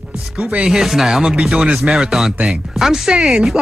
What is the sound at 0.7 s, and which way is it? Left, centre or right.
Speech, centre.